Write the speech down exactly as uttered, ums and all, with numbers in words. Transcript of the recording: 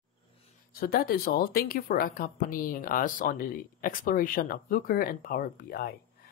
So that is all. Thank you for accompanying us on the exploration of Looker and Power B I.